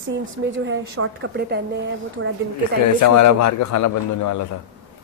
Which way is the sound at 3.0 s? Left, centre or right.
Left.